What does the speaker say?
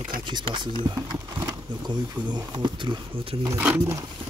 Colocar aqui espaço do Kombi por outra miniatura.